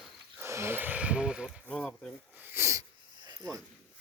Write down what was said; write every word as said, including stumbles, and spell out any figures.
Ну, ну, потримай. Тримай.